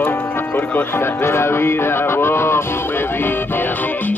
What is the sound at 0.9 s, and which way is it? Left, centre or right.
Music, left.